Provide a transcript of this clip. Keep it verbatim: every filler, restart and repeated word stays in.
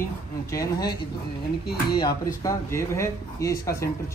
Chain है, यानी कि ये यहाँ पर इसका जेब है, ये इसका सेंटर।